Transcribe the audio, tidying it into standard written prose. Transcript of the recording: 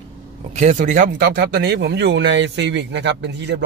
โอเค สวัสดีครับ ผมก๊อฟครับ ตอนนี้ผมอยู่ใน Civic นะครับ เป็นที่เรียบ